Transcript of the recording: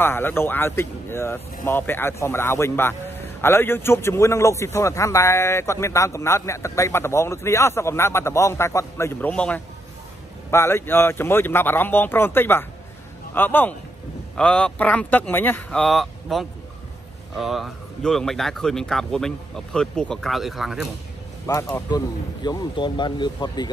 ឥឡូវដូរអាវតិចមកពាក់អាវធម្មតាវិញបាទ។ ឥឡូវយើងជួបជាមួយនឹងលោកស៊ីធនដ្ឋាន ដែលគាត់មានដើមកំណើតអ្នកទឹកដីបាត់ដំបងដូចគ្នា អស់ស្រុកកំណើតបាត់ដំបង តែគាត់នៅជំរុំបងណា។ បាទ ឥឡូវចាំមើលចំណាប់អារម្មណ៍បងប្រុសបន្តិចបាទ។ បង 5ទឹកមិញបងយល់យ៉ាងម៉េចដែរ ឃើញមានការប្រកួតមិញភើតពោះក៏ក្រៅអីខ្លាំងទេបង? បាទ អរគុណ។ ខ្ញុំមិនទាន់បានងើបផុតពី